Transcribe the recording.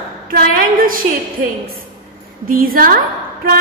triangle shaped things. These are